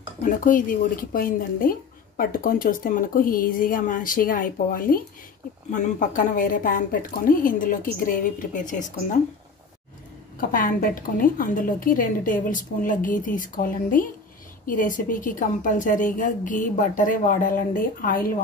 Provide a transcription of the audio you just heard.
మనకు ఇది ఉడికిపోయిందండి. పట్టుకొని చూస్తే మనకు ఈజీగా మ్యాషీగా అయిపోవాలి. మనం పక్కన వేరే ప్యాన్ పెట్టుకొని ఇందులోకి గ్రేవీ ప్రిపేర్ చేసుకుందాం. ఒక ప్యాన్ పెట్టుకొని అందులోకి 2 టేబుల్ స్పూన్ల గీ తీసుకోవాలండి. ఈ రెసిపీకి కంపల్సరీగా గీ బటరే వాడాలండి, ఆయిల్.